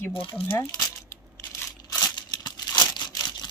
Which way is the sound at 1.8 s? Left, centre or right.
Left.